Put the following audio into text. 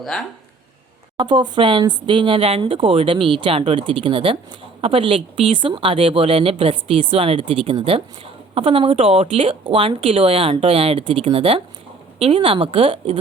അപ്പോൾ ഫ്രണ്ട്സ്, ഇത് ഞാൻ രണ്ട് കോഴിയുടെ മീറ്റാണ് കേട്ടോ എടുത്തിരിക്കുന്നത്. അപ്പോൾ ലെഗ് പീസും അതേപോലെ തന്നെ ബ്രസ്റ്റ് പീസുമാണ് എടുത്തിരിക്കുന്നത്. അപ്പോൾ നമുക്ക് ടോട്ടൽ 1 കിലോയാണ് കേട്ടോ ഞാൻ എടുത്തിരിക്കുന്നത്. ഇനി നമുക്ക് ഇത്